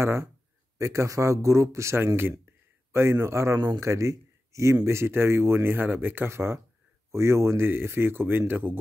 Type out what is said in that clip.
Hara ɓe kafa groupe sanguin. Ɓay no ara non kadi yimɓe si tawi woni hara ɓe kafa ko yowondiri e fii ko ɓe innata ko.